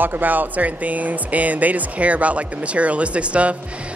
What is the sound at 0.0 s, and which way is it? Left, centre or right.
Speech, right.